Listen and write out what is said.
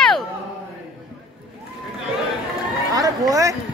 Ara khuai.